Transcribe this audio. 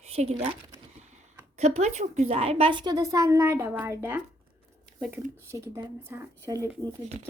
Şu şekilde. Kapı çok güzel. Başka desenler de vardı. Bakın şu şekilde mesela şöyle minik bir.